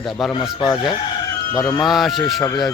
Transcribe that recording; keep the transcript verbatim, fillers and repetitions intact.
বারো মাস পাওয়া যায়, বারো মাস এই সবেদা।